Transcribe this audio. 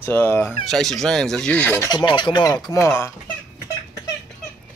To chase your dreams as usual. Come on, come on, come on.